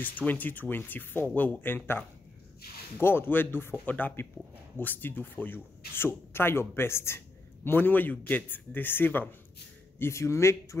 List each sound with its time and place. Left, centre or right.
0.0 s a man's voice: left
3.0 s a man's voice: left
9.9 s speech: left